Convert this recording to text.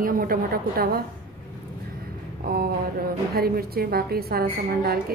मोटा मोटा कुटा हुआ और हरी मिर्चें, बाकी सारा सामान डाल के।